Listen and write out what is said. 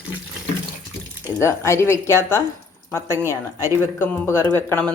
ഇത് അരി വയ്ക്കാത്ത മത്തങ്ങയാണ്. അരി വെക്കും മുമ്പ് കറി വെക്കണമെന്ന്.